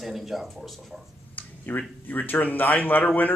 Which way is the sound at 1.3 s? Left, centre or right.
Left.